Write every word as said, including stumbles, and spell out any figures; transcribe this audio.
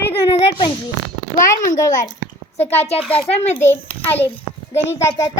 दोन हजार पंचवीस, वार मंगळवार, सकाळच्या तासामध्ये आले. गणिताचा.